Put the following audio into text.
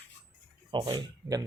Okay, ganda.